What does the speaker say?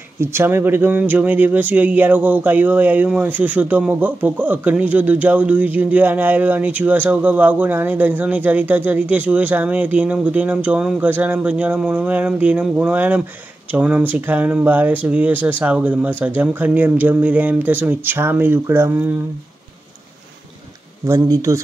ઇચ્છામિ પરિક્રમમ જોમે દિવસ્ય યારો કાયો યાયુમ સુસુતો મગો પોક અકર્ણી જો દુજાવ દુઈ ચિંદ્રિય અને આયરો અને ચિવાસવ વાગો નાને દંસને ચરિતા ચરિતે સુવે સામે તીનમ ગુતેનમ ચૌણમ કસાનમ પંચાણમ મોણમયાણમ તીનમ ગુણોયાણમ ચૌણમ શિખાયણમ બારસ વિવેશ સાવગદમસ જમ ખંડ્યમ જમ વિરયમ તસમ ઈચ્છામિ દુક્કડમ. વંદિતો.